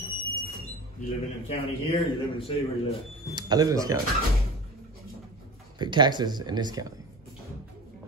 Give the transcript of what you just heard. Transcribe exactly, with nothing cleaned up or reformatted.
You living in the county here? You live in the city? Where you live? I live in this county. Pay taxes in this county.